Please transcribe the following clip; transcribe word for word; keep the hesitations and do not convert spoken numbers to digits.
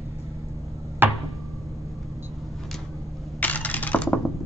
(no speech)